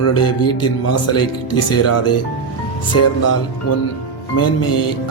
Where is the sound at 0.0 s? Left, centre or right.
Left.